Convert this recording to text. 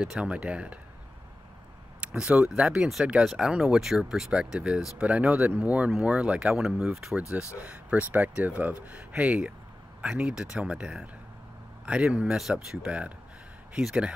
To tell my dad. And so that being said, guys, I don't know what your perspective is, but I know that more and more, like, I want to move towards this perspective of, hey, I need to tell my dad. I didn't mess up too bad. He's going to